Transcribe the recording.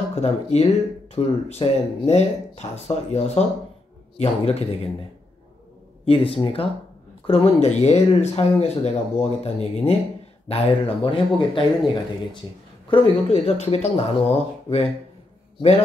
그 다음에 1, 2, 셋, 넷, 다섯, 여섯, 0 이렇게 되겠네. 이해됐습니까? 그러면 이제 얘를 사용해서 내가 뭐 하겠다는 얘기니? 나열을 한번 해보겠다 이런 얘기가 되겠지. 그럼 이것도 얘들아 두 개 딱 나눠. 왜? 맨